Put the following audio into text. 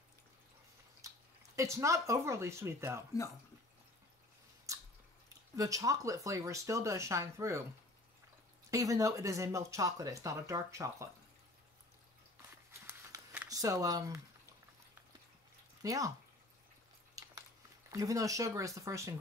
It's not overly sweet, though. No. The chocolate flavor still does shine through, even though it is a milk chocolate. It's not a dark chocolate. So, yeah. Even though sugar is the first ingredient.